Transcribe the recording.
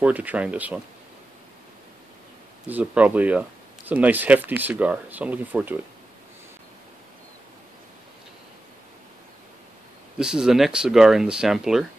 Forward to trying this one. This is probably it's a nice hefty cigar, so I'm looking forward to it. This is the next cigar in the sampler.